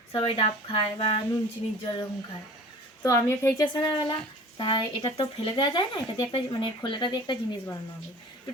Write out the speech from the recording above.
সবাই ডাব খায় বা নুন চিনির জল এরকম খায়। তো আমিও খেয়েছি সকালবেলা। তাই এটা তো ফেলে দেওয়া যায় না, এটা দিয়ে একটা মানে খোলাটা দিয়ে একটা জিনিস বানানো হবে।